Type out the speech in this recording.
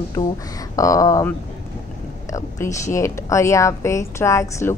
To appreciate. और यहाँ पे ट्रैक्स लुक।